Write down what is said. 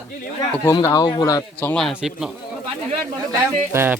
พวกผมก็เอาผู้ละ250เนาะ แต่